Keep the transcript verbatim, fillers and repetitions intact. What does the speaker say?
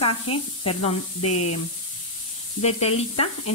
Perdón, de, de telita.